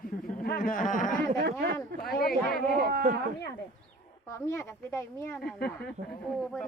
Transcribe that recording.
งานได้งาน ขอเมียเด้ ขอเมียก็สิได้เมียนั่นล่ะปู่เพิ่น